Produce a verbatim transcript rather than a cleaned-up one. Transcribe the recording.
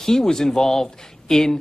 He was involved in.